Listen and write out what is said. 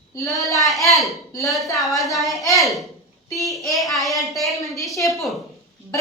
ल ला एल, ल चा आवाज आहे L. TAIL, tail म्हणजे शेपूट.